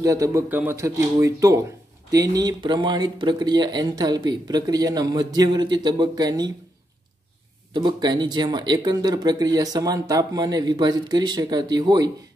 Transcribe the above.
તબક્કામાં થતી હોય તો તેની પ્રમાણિત પ્રક્રિયા એન્થાલ્પી પ્રક્રિયાના મધ્યવર્તી તબક્કાની જેમાં એકંદર પ્રક્રિયા સમાન તાપમાને વિભાજિત કરી શકાતી હોય.